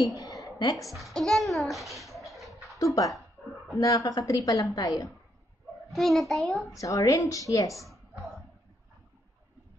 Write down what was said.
Next. Ilan na? 2 pa. Nakaka-3 pa lang tayo. 3 na tayo? Sa orange? Yes.